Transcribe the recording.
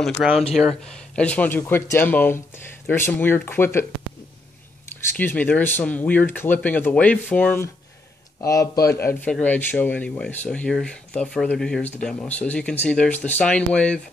On the ground here. I just want to do a quick demo. There's some weird there is some weird clipping of the waveform, but I'd figure I'd show anyway. So here, without further ado, here's the demo. So as you can see, there's the sine wave.